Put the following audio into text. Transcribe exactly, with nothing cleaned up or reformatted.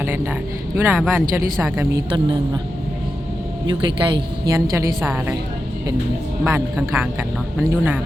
แลนดา อยู่หน้าบ้านชลิสาก็มีต้นหนึ่งเนาะ อยู่ใกล้ๆเฮียนชลิสาเลย เป็นบ้านข้างๆกันเนาะ มันอยู่หน้า